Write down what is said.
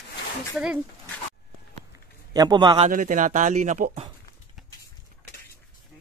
Basta din. Yan po mga kanoli, tinatali na po.